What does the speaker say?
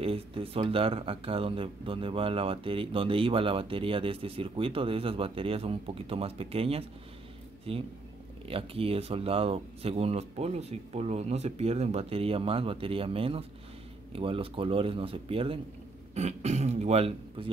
Soldar acá donde va la batería, donde iba la batería de este circuito. De esas baterías son un poquito más pequeñas, ¿sí? Aquí he soldado según los polos, y polos no se pierden, batería más, batería menos. Igual los colores no se pierden. Igual pues.